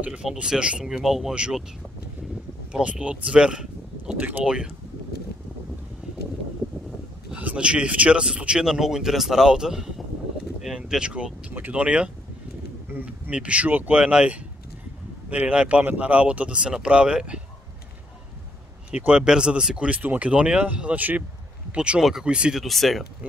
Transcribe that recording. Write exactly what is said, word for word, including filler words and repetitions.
Телефон до сега што сум го имал во мојот живот. Просто од звер, од технологија. Значи, вчера се случи една многу интересна работа. Еден дечко од Македонија ми пишува која е нај, нели, најпаметна работа да се направи и која берза да се користи у Македонија. Значи, почнува како и сите до сега.